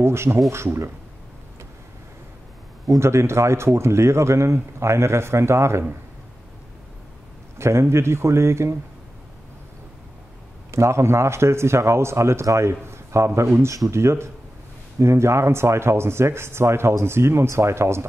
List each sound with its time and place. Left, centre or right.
0.0 s speech: right
3.0 s speech: right
7.5 s speech: right
10.7 s speech: right